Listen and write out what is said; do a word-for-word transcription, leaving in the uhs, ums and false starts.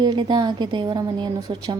ಹೇಳಿದ ಹಾಗೆ ದೇವರ ಮನೆಯನ್ನು ಸ್ವಚ್ಛ.